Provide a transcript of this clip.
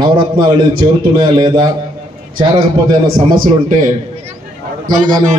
నవరత్నాలు అనేది చేరుతున్నాయా లేదా, చేరకపోతే ఏమైనా సమస్యలు ఉంటే రకాలుగానే.